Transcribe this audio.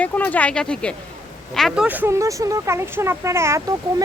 কোনো জায়গা থেকে। এত সুন্দর সুন্দর কালেকশন আপনারা এত কমে।